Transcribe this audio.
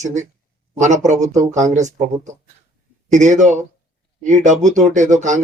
మన ప్రభుత్వం కాంగ్రెస్ ప్రభుత్వం. ఇదేదో ఈ డబ్బుతోటి ఏదో కాంగ్రెస్.